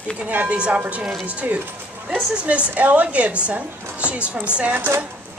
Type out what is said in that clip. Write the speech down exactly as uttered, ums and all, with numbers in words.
You can have these opportunities too. This is Miss Ella Gibson. She's from Santa.